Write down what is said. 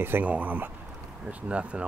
Anything on them. There's nothing.